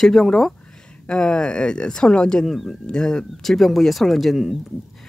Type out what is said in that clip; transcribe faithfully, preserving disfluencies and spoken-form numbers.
질병으로 어, 손을 얹은 어, 질병 부위에 손을 얹은.